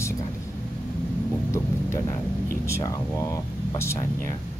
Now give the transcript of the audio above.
Sekali untuk McDonald. Insya Allah pesannya.